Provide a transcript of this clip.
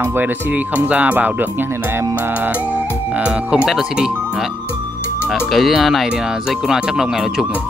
Về là CD không ra vào được nhé, nên là em không test được CD. Đấy. Đấy, cái này thì là dây corona chắc lâu ngày nó trùng rồi.